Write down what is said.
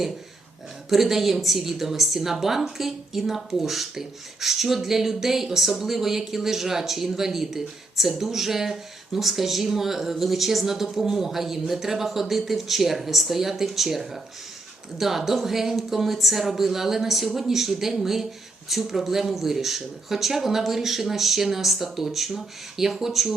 Передаємо ці відомості на банки і на пошти, що для людей, особливо які лежачі, інваліди, це дуже, ну скажімо, величезна допомога їм. Не треба ходити в черги, стояти в чергах. Да, довгенько ми це робили, але на сьогоднішній день ми цю проблему вирішили. Хоча вона вирішена ще не остаточно. Я хочу.